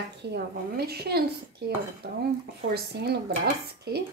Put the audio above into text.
Aqui, ó, vamos mexendo isso aqui, ó. Vou dar uma forcinha no braço aqui.